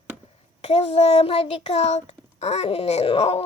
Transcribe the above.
Kızım hadi kalk. Anne ne